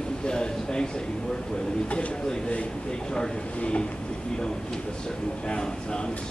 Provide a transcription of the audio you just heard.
The banks that you work with, I mean, typically they charge a fee if you don't keep a certain balance. Now, I'm